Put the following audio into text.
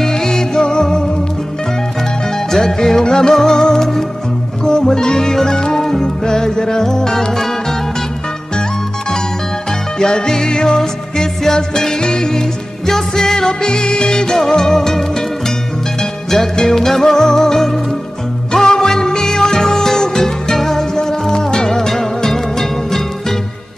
Ya que un amor como el mío nunca hallará. Y a Dios que seas feliz, yo se lo pido, ya que un amor como el mío nunca hallará.